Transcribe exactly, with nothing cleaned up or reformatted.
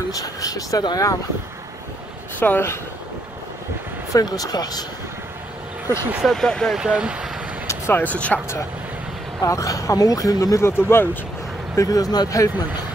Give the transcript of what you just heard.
And she said I am. So, fingers crossed. Because she said that they'd, um, sorry, it's a tractor. Uh, I'm walking in the middle of the road because there's no pavement.